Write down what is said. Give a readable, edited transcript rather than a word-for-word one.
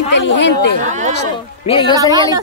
Inteligente. Mire, yo sería el